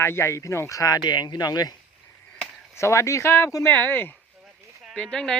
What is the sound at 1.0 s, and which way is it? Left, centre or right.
Speech, left.